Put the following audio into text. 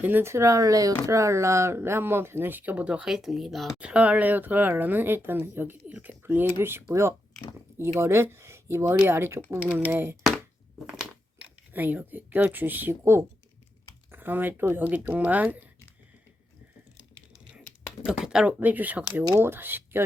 얘는 트랄랄레로 트랄랄라를 한번 변형시켜 보도록 하겠습니다. 트랄랄레로 트랄랄라는 일단은 여기 이렇게 분리해 주시고요. 이거를 이 머리 아래쪽 부분에 이렇게 껴주시고, 다음에 또 여기 쪽만 이렇게 따로 빼주셔가지고 다시 껴.